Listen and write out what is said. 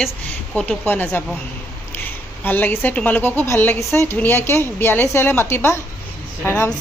ক'তো পোৱা নাযাব। ভাল লাগিছে, তোমালোককো ভাল লাগিছে। ধুনীয়াকৈ বিয়ালে চিয়ালে মাতিবা আৰামছে।